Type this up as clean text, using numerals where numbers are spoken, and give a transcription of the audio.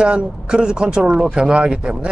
크루즈 컨트롤로 변화하기 때문에.